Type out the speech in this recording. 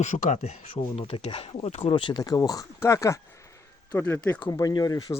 Шукати, що воно таке. От, коротше, така кака. То для тих комбайнерів, що